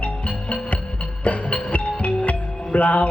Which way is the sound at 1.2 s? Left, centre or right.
Left.